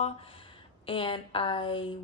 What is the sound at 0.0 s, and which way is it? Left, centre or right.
A woman's voice, centre.